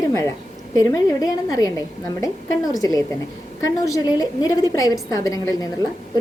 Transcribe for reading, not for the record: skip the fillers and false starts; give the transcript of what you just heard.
പെരുമഴ. പെരുമഴ എവിടെയാണെന്ന് അറിയണ്ടേ? നമ്മുടെ കണ്ണൂർ ജില്ലയിൽ തന്നെ. കണ്ണൂർ ജില്ലയിലെ നിരവധി പ്രൈവറ്റ് സ്ഥാപനങ്ങളിൽ നിന്നുള്ള ഒരു